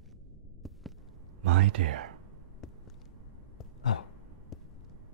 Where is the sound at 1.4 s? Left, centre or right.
Right.